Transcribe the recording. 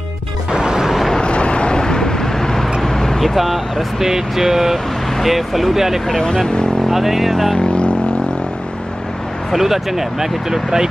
इत्थां रस्ते च एह् फलूदे आह्ले खड़े होंदे न, आखदे इ'नां दा फलूदा चंगा ऐ। मैं आखेआ चलो ट्राई।